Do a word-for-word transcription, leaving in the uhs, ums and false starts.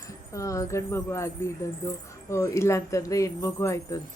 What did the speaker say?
ಗಂಡು ಮಗು ಆಗಲಿ ಇದೊಂದು, ಇಲ್ಲ ಅಂತಂದರೆ ಹೆಣ್ಮಗು ಆಯಿತು.